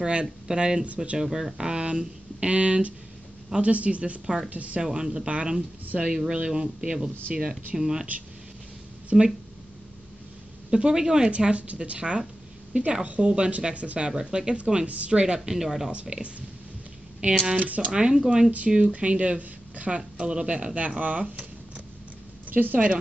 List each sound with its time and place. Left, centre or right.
0.0 s speech: right
1.9 s speech: right
5.0 s speech: right
9.1 s speech: centre
10.7 s speech: centre
11.3 s speech: right
13.0 s speech: right
15.5 s speech: centre
16.1 s speech: right
17.9 s speech: right
18.8 s speech: right
22.5 s speech: right